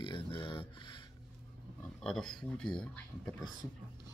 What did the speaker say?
And other food here, and pepper soup.